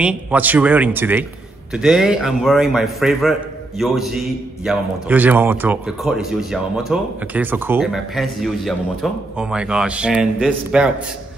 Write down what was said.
What you wearing today? Today I'm wearing my favorite Yohji Yamamoto. Yohji Yamamoto. The coat is Yohji Yamamoto. Okay, so cool. And my pants is Yohji Yamamoto. Oh my gosh. And this belt